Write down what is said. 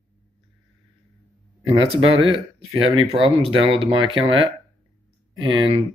And that's about it. If you have any problems, download the MyAccount app and